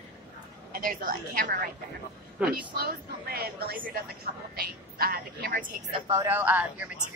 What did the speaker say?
And there's a camera right there. When you close the lid, the laser does a couple things. The camera takes a photo of your material.